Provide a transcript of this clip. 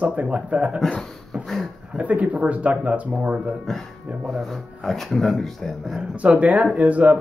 Something like that. I think he prefers duck nuts more, but yeah, whatever. I can understand that. So Dan is a